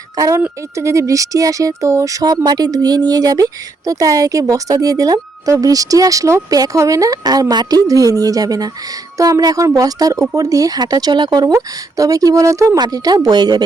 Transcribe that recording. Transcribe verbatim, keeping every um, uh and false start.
কারণ এই তো যদি বৃষ্টি আসে তো সব মাটি ধুয়ে নিয়ে যাবে, তো তাই আর কি বস্তা দিয়ে দিলাম। তো বৃষ্টি আসলেও প্যাক হবে না আর মাটি ধুয়ে নিয়ে যাবে না। তো আমরা এখন বস্তার উপর দিয়ে হাঁটা চলা করব, তবে কি বলতো মাটিটা বয়ে যাবে।